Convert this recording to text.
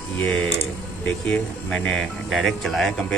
ये देखिए मैंने डायरेक्ट चलाया कंप्रेसर।